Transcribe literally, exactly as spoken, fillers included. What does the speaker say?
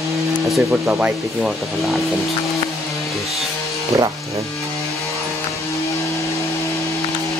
En sorry voor het lawaai, ik weet niet waar dat vandaan komt. Dus prachtig, hè.